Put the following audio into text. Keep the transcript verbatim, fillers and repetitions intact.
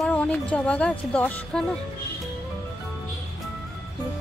অনেক জবা গাছ, দশখানা।